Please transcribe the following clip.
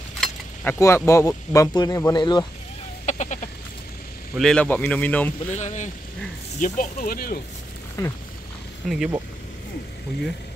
Aku bawa bumper ni, bonet dulu lah. Boleh lah buat minum-minum. Boleh lah ni. Gearbox tu ada tu. Mana? Mana gearbox? Oh ya.